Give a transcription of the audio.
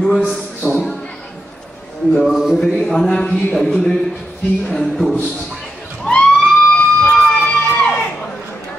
Newest song, and we very unaptly titled it Tea and Toast.